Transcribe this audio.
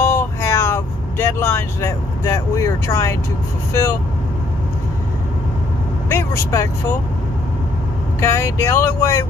All have deadlines that we are trying to fulfill. Be respectful. Okay? The only way